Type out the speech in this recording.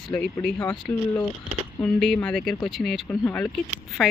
ఇప్పుడు ఈ హాస్టల్లో ఉండి మా దగ్గరకు వచ్చి నేర్చుకుంటున్న వాళ్ళకి 5.